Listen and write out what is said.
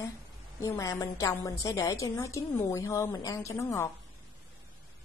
Nhưng mà mình trồng mình sẽ để cho nó chín mùi hơn, mình ăn cho nó ngọt.